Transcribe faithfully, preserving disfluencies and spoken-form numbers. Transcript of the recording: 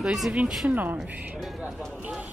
Dois e vinte e nove.